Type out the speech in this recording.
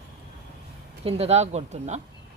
కింద దాకా కొడుతున్నా.